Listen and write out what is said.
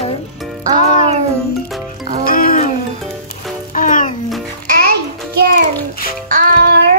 R. R. R. Again. R.